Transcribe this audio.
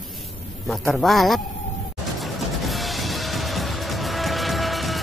Motor balap.